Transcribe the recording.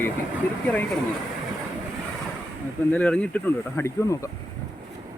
ശരിക്കും ഇറങ്ങി കിടന്നു. ഇപ്പം എന്തായാലും ഇറങ്ങിയിട്ടിട്ടുണ്ട് കേട്ടോ. അടിക്കുമോ നോക്കാം.